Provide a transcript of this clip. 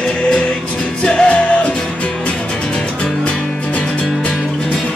To tell.